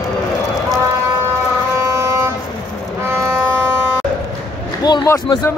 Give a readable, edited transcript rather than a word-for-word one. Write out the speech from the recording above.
Bon، ال match مازال.